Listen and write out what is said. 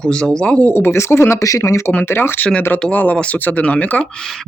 За увагу. Обов'язково напишіть мені в коментарях, чи не дратувала вас оця динаміка.